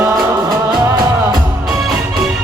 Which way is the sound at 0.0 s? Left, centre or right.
Right.